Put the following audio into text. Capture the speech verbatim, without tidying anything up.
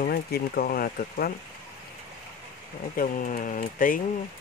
Mấy chim con là cực lắm. Nói chung tiếng.